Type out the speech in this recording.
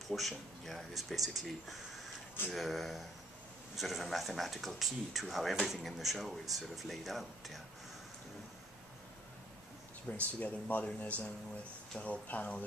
Proportion, yeah, is basically the sort of a mathematical key to how everything in the show is sort of laid out, yeah. It brings together modernism with the whole panel.